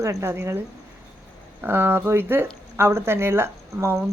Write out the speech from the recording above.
കണ്ടോ നിങ്ങൾ? അപ്പോൾ ഇത് അവിടെ തന്നെയുള്ള മൗണ്ട്.